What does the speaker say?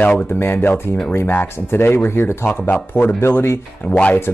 With the Mandell team at RE/MAX, and today we're here to talk about portability and why it's a